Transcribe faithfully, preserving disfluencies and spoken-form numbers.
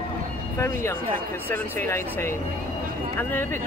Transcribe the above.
Very young drinkers, seventeen, eighteen. And they're a bit